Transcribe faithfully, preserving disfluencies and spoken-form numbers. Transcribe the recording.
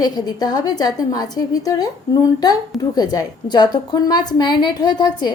রেখে দিতে হবে, যাতে মাছের ভিতরে নুনটা ঢুকে যায়। যতক্ষণ মাছ ম্যারিনেট হয়ে থাকছে।